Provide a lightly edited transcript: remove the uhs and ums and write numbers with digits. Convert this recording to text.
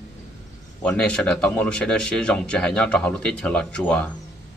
Uas nej sawv daws tau muaj lub siab dawb siab zoo tsis hais nyob rau hauv lub teb chaws Los Tsuas.